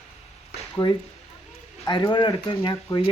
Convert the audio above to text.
അരുവളെടുത്ത് ഞാൻ കൊയ്യ.